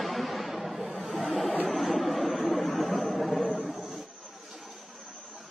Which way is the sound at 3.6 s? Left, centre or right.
Centre.